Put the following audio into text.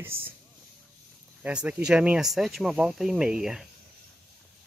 Essa daqui já é a minha sétima volta e meia.